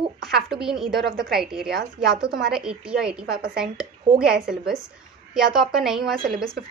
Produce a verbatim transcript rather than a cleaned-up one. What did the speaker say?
Have to be in either of the criteria. या तो तुम्हारा एटी या eighty five percent हो गया है सिलेबस, या तो आपका नहीं हुआ सिलेबस।